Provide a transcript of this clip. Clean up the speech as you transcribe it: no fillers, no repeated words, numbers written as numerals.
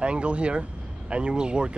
Angle here, and you will work.